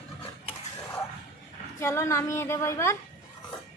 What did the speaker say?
চলো নামিয়ে দেবো এবার।